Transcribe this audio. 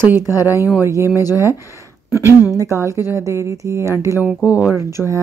तो ये घर आई हूँ और ये मैं जो है निकाल के जो है दे रही थी आंटी लोगों को, और जो है।